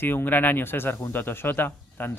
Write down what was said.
Sido un gran año, César, junto a Toyota, tanto.